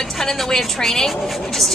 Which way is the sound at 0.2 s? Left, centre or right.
Centre.